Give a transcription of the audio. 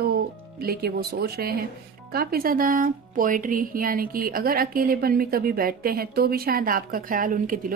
लेके वो सोच रहे हैं। काफ़ी ज़्यादा पोएट्री, यानी कि अगर अकेलेपन में कभी बैठते हैं तो भी शायद आपका ख्याल उनके दिलों।